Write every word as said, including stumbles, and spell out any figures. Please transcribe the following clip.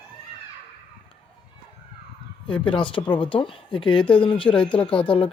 AP రాష్ట్ర ప్రభుత్వం. ఇక ఏ తేదీ నుంచి రైతుల ఖాతాల్లోకి?